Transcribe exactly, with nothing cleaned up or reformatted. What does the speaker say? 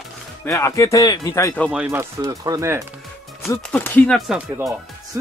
ね、開けてみたいと思います。これね、ずっと気になってたんですけど、